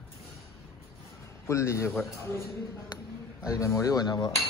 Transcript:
ꯄꯨꯜꯂꯤꯌꯦ ꯑꯩꯈꯣꯏ, ꯍꯥꯏꯗꯤ ꯃꯦꯃꯣꯔꯤ ꯑꯣꯏꯅꯕ꯫